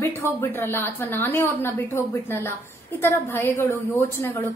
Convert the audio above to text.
ಬಿಟ್ಟು ಹೋಗ್ಬಿಟ್ರಲ್ಲ ಅಥವಾ ನಾನೇ ಅವ್ರನ್ನ ಬಿಟ್ಟು ಹೋಗ್ಬಿಟ್ನಲ್ಲ, ಈ ತರ ಭಯಗಳು, ಯೋಚನೆಗಳು.